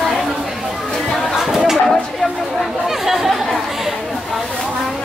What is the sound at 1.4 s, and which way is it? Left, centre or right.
Chatter, centre.